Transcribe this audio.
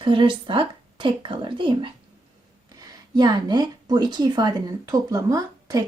Çıkarırsak tek kalır, değil mi? Yani bu iki ifadenin toplamı tek.